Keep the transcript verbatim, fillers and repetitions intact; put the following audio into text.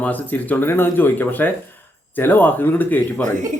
മാസം ചിരിച്ചോണ്ട് തന്നെയാണ് അത് ചോദിക്കുക. പക്ഷേ ചില വാക്കുകൾ ഇങ്ങോട്ട് കയറ്റി പറയും.